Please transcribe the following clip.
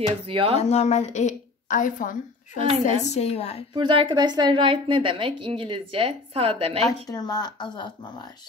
Yazıyor. Yani normal iPhone. Şöyle ses şeyi var. Burada arkadaşlar, right ne demek? İngilizce sağ demek. Arttırma, azaltma var.